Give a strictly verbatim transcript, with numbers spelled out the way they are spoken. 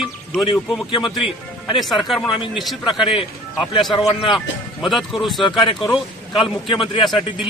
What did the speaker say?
दोन्ही उपमुख्यमंत्री आणि सरकार म्हणून आम्ही निश्चित प्रकारे आपल्या सर्वांना मदत करू, सहकार्य करू. काल मुख्यमंत्री यासाठी दिल्ली.